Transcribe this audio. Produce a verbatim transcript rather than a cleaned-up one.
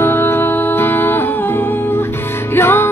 永。